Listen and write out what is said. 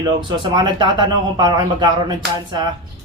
So sa mga nagtatanong kung paano kayo magkakaroon ng tsansa,